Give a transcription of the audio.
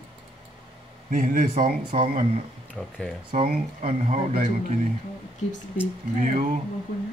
ນີ້ໄດ້ສອງອັນ โอเค สองอันเฮาได้เมื่อกี้นี่ Give speech view. บางคน.